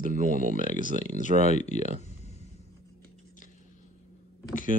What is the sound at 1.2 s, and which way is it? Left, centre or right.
Speech, left.